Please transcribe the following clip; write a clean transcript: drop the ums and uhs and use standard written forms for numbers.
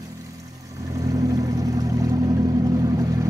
(no speech)